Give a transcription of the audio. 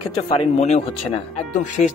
ক্ষেত্রে ফারিন মনেও হচ্ছে না। একদম শেষ।